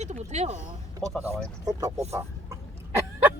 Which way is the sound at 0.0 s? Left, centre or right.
Right.